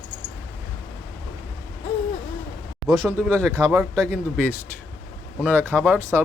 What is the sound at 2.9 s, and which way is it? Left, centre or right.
Speech, centre.